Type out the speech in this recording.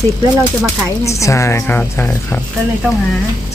10แล้วเราจะมาขายยังไง ใช่ครับใช่ครับ ก็เลยต้องหา